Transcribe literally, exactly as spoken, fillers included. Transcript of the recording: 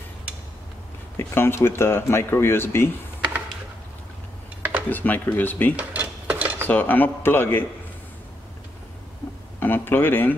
It comes with a micro U S B. This micro U S B. So I'm gonna plug it. I'm gonna plug it in.